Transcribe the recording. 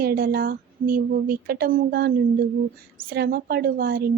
యెడల నీవు వికటముగా నుందువు, శ్రమపడు వారిని.